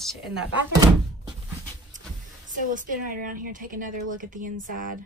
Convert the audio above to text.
In that bathroom. So we'll spin right around here and take another look at the inside.